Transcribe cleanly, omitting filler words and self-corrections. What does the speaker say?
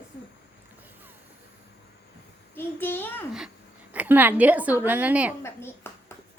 จริงๆ ขนาดเยอะสุดแล้วนะเนี่ย ชมแบบนี้